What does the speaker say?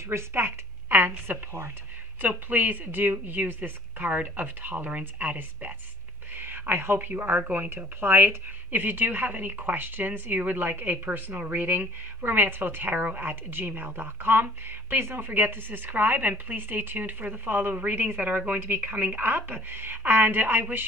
Respect and support. So please do use this card of tolerance at its best. I hope you are going to apply it. If you do have any questions, you would like a personal reading, romancefultarot@gmail.com. Please don't forget to subscribe, and please stay tuned for the follow readings that are going to be coming up. And I wish